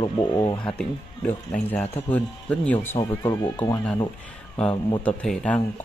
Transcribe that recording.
Lạc bộ Hà Tĩnh được đánh giá thấp hơn rất nhiều so với câu lạc bộ Công an Hà Nội, và một tập thể đang.